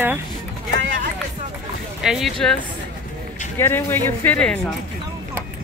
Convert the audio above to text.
And you just get in where you fit in.